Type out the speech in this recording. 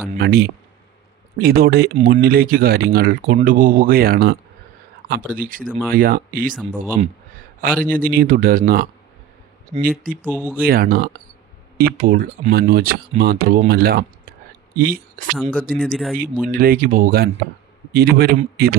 കൺമണി ഇതോടെ മുന്നിലേക്ക് കാര്യങ്ങൾ കൊണ്ടുപോവുകയാണ്. അപ്രതീക്ഷിതമായ ഈ സംഭവം അറിഞ്ഞതിനെ തുടർന്ന് ഞെട്ടിപ്പോവുകയാണ് ഇപ്പോൾ മനോജ്. മാത്രവുമല്ല, ഈ സംഘത്തിനെതിരായി മുന്നിലേക്ക് പോകാൻ ഇരുവരും.